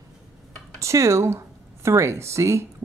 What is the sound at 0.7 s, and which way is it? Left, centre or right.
Speech, right.